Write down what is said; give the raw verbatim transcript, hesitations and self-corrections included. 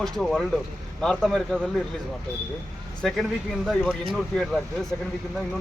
World north ಅಮೆರಿಕಾದಲ್ಲಿ release ಮಾಡ್ತಾ ಇದ್ದೀವಿ. ಸೆಕೆಂಡ್ ವೀಕಿಂದ ಇವಾಗ ಇನ್ನೂರು ಥಿಯೇಟರ್ ಆಗ್ತಿದೆ. ಸೆಕೆಂಡ್ ವೀಕಿಂದ ಇನ್ನೂರು.